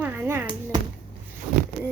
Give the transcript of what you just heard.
หนาหนึ่ง.